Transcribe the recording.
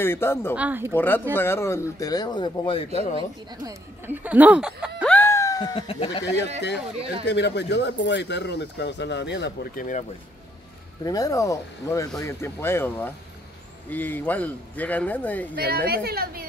Editando. Ay, por ratos agarro el teléfono y me pongo a editar, ¿no? Mentira, no editan. No. No sé qué días que... Es que mira, pues yo no me pongo a editar cuando está la Daniela, porque mira, pues, primero no les doy el tiempo a ellos, ¿va? Y igual llega el nene y el nene... Pero a veces los videos.